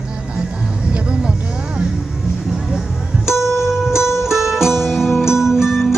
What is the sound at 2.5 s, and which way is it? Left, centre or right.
Music, centre.